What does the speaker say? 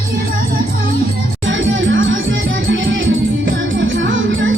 (no speech)